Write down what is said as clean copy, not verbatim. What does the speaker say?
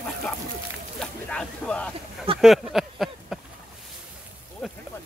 야, 왜 나한테 와?